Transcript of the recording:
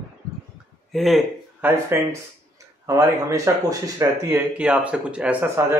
हे hi friends, हमारी हमेशा कोशिश रहती है कि आपसे कुछ ऐसा साझा।